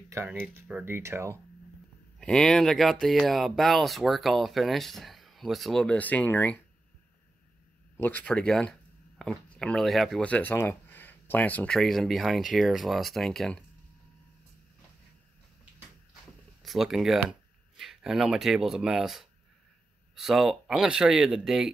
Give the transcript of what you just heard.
Kind of neat for detail. And I got the ballast work all finished with a little bit of scenery. Looks pretty good. I'm really happy with it. So I'm gonna plant some trees in behind here is what I was thinking. It's looking good. I know my table's a mess. So I'm gonna show you the date.